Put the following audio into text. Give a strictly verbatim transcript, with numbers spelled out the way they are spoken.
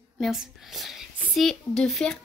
Mince. C'est de faire.